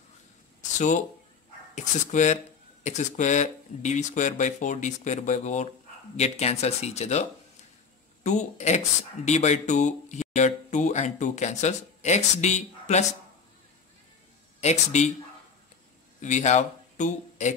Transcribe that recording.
So x square, x square, d square by 4, d square by 4 get cancels each other. 2x d by 2, here 2 and 2 cancels. Xd plus xd, we have 2x.